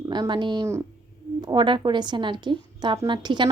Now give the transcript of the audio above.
মানে অর্ডার করেছেন আর কি। তো আপনার ঠিকানা।